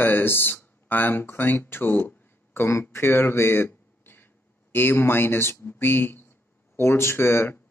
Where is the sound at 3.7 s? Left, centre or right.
Left.